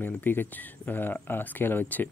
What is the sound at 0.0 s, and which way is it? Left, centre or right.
Speech, left.